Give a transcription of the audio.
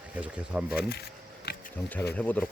계속해서 한번 정찰을 해보도록.